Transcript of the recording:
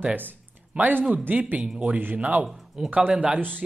Acontece. Mas no Deepin original, um calendário se